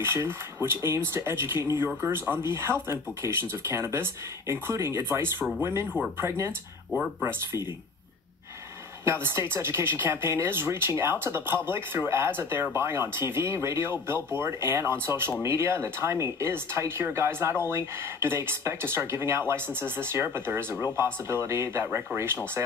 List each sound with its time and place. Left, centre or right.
0.0 s speech: right
9.0 s speech: right